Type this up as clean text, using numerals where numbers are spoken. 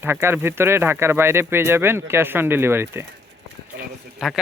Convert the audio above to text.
ঢাকার ভিতরে, ঢাকার বাইরে পেয়ে যাবেন ক্যাশ অন ডেলিভারিতে। ঢাকা।